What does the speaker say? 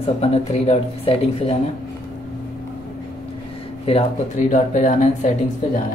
अपन ने 3 dot settings पे जाना है, फिर आपको 3 डॉट पे जाना है, सेटिंग्स पे जाना है।